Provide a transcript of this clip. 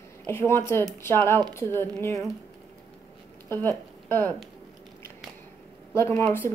If you want to shout out to the new Lego Marvel Super.